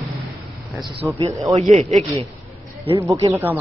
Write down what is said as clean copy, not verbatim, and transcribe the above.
ऐसे 100 पीस। और ये एक ये भी बुके में काम।